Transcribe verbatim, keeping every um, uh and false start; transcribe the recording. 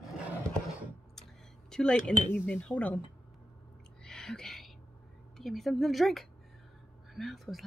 Too late in the evening. Hold on. Okay. Give me something to drink. My mouth was